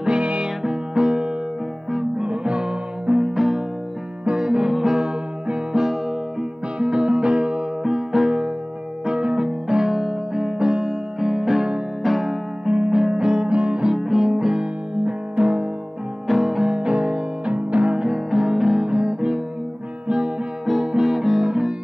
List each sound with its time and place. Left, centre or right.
0.2 s music: right
0.6 s music: centre
4.2 s music: right
6.8 s music: right
9.0 s music: centre
12.6 s music: centre
13.9 s music: centre
14.5 s music: right
16.3 s music: centre
16.6 s music: right
18.0 s music: centre
20.8 s music: centre
21.5 s guitar: centre